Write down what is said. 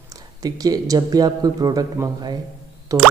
देखिए, जब भी आप कोई प्रोडक्ट मंगाए तो।